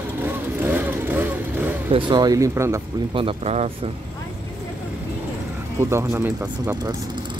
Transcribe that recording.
Pessoal aí limpando a praça. Toda a ornamentação da praça.